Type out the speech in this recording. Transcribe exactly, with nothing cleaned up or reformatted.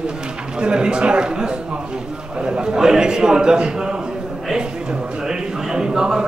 त्यसलाई मिक्समा राखिदिनुहोस्। मिक्समा हुन्छ।